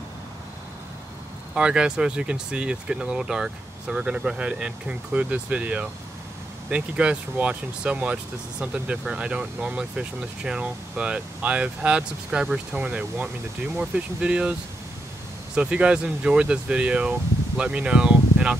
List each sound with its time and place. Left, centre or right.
1.5 s speech: centre